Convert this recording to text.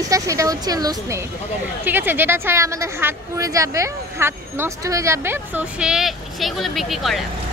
সেটা হচ্ছে লুসনি, ঠিক আছে, যেটা ছাড়া আমাদের হাত পুড়ে যাবে, হাত নষ্ট হয়ে যাবে, তো সেইগুলো বিক্রি করে।